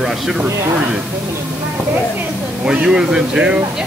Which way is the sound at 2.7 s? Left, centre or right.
Centre.